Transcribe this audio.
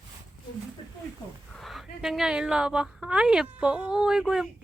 밑에 또 있어. 냥냥 일로 와봐. 아, 예뻐. 어이구, 예뻐.